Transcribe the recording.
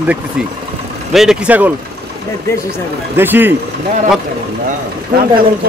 দেখতেছি ভাই, এটা কি ছাগল? দেশি ছাগল। দেশি।